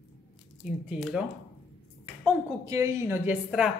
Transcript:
in tiro, un cucchiaino di estratto.